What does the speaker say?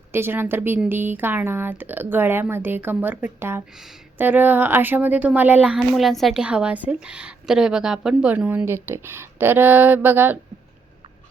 त्याच्यानंतर बिंदी कानात, गळ्यामध्ये, कंबरपट्टा. तर अशामध्ये तुम्हाला लहान मुलांसाठी हवा असेल तर हे बघा आपण बनवून देतो आहे. तर बघा.